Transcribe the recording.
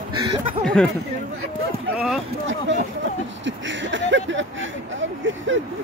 No.